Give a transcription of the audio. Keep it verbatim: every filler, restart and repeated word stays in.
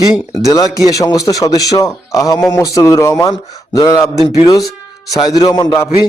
জেলা ক্রীড়া সংস্থার সদস্য আহমদ মোস্তাফিজুর রহমান, জয়নাল আবদিন ফিরোজ, সাইদুর রহমান রাফি।